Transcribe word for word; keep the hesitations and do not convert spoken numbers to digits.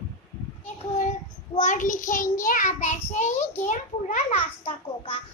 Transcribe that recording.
एक वर्ड लिखेंगे। अब ऐसे ही गेम पूरा लास्ट तक होगा।